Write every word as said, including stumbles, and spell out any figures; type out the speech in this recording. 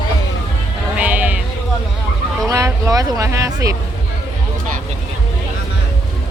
แม่ ถุงละร้อยถุงละห้าสิบ